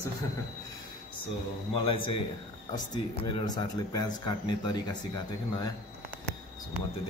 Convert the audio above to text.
सो मलाई चाहिँ अस्ति मेरो साथीले प्याज काट्ने तरिका सिकाएको थियो कि नयाँ। सो म त्यो।